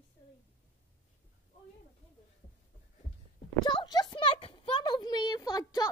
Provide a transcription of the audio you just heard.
Silly. Oh yeah, my candles. Don't just make fun of me if I don't.